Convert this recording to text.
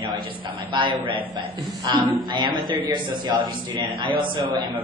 I just got my bio read, but I am a third-year sociology student. I also am a